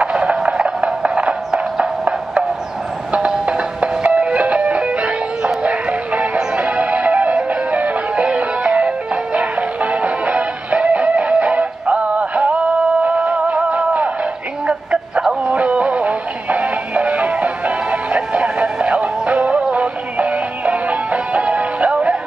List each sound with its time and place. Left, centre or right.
0.0 s music: centre